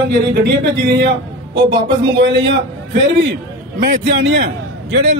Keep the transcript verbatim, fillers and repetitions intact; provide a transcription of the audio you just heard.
जेह्ड़ी गड्डियां भेजी दियां, ओह् वापस मंगवाई लेइयां। फिर भी मैं इत्थै आनियै जेह्ड़े।